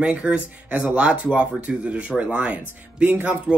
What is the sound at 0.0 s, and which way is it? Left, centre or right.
Speech, centre.